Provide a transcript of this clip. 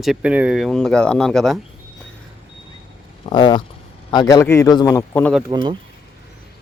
చెప్పి ఉంది కదా అన్నాను కదా, ఆ గెలకి ఈరోజు మనం కుండ కట్టుకుందాం.